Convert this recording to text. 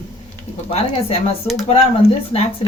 இப்போ பாருங்கள், செம சூப்பராக வந்து ஸ்நாக்ஸ்.